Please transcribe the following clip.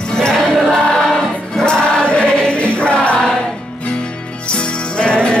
Candlelight, cry, baby, cry. Let